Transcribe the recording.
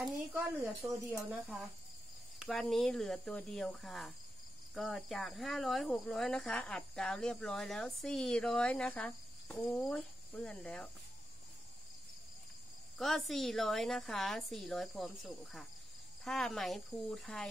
อันนี้ก็เหลือตัวเดียวนะคะ วันนี้เหลือตัวเดียวค่ะ ก็จาก500 600นะคะ อัดกาวเรียบร้อยแล้ว400นะคะ โอ้ยเปื้อนแล้ว ก็400นะคะ400พร้อมส่งค่ะ ผ้าไหมภูไทย